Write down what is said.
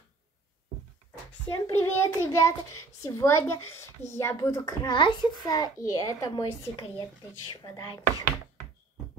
Всем привет, ребята! Сегодня я буду краситься, и это мой секретный чемоданчик.